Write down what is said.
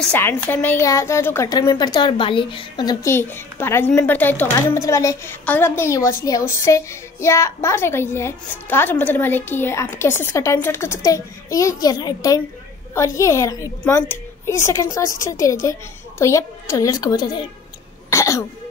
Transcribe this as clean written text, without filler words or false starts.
Sand fair में गया था जो कटरा में पड़ता है और बाली मतलब कि पारादीप में पड़ता है। तो आज हम बताने वाले, अगर आपने ये वॉच लिया है उससे या बाहर से कहीं लिया है, तो आज हम बताने वाले कि ये आप कैसे इसका टाइम सेट कर सकते हैं। ये राइट टाइम और ये है राइट मंथ, ये सेकंड क्लास चलते रहते हैं। तो ये चलो को बताते हैं।